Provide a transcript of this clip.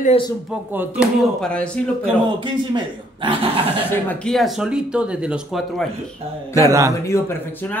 Es un poco tímido para decirlo, pero como 15 y medio. Se maquilla solito desde los 4 años. Claro, ha venido perfeccionando.